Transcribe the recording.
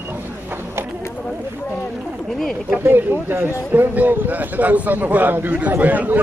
Nee, nee, ik heb een grote That's sort of what I'm doing as well.